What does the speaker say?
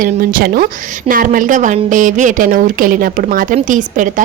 ఉంచను. నార్మల్గా one Davy ఎటైనా ఊరికి వెళ్ళినప్పుడు మాత్రం తీసి పెడతా.